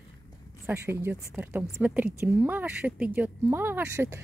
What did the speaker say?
Саша идет с тортом. Смотрите, машет, идет, машет.